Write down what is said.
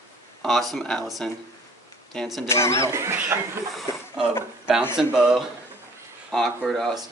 Awesome Allison, Dancing Daniel, Bouncing Bo, Awkward Austin.